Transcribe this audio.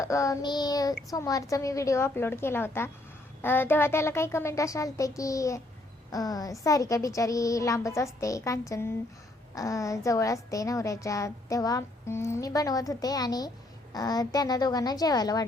मी सोमवारचा मी video upload केला होता, तेव्हा त्याला काही कमेंट अशा आलते की सारिका बिचारी लांबच असते, कांचन जवळ असते नवऱ्याच्या. तेव्हा मी बनवत होते आणि त्यांना दोघांना जेवायला वाढलं.